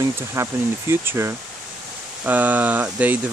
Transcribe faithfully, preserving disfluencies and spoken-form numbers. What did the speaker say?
To happen in the future, uh, they.